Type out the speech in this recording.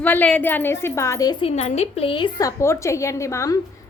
ఇవ్వలేదు అనేసి బాధేసిందండి. Please support చెయ్యండి మ్యామ్.